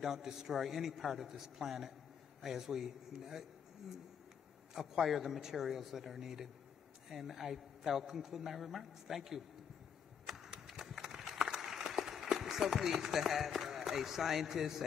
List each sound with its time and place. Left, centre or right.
0.0 s a man's voice: centre
4.7 s a man's voice: centre
10.2 s run: centre